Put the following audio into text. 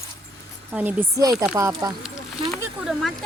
ಅವನಿಗೆ ಬಿಸಿ ಆಯ್ತಾ ಪಾಪ. ನಂಗೆ ಕೂಡ ಮತ್ತೆ.